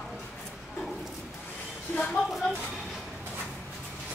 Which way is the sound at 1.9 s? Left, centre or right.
Left.